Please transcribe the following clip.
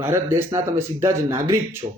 ભારત દેશના તમે સીધા જ નાગરિક છો.